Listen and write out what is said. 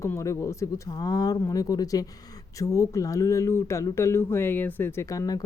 ওরে বলছি বুঝছো, আর মনে করে যে চোখ লালু লালু টালু টালু হয়ে গেছে যে কান্না।